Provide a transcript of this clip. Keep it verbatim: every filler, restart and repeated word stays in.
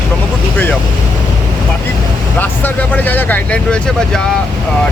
ব্রহ্মপুর ঢুকে যাবো। বাকি রাস্তার ব্যাপারে যা যা গাইডলাইন রয়েছে বা যা।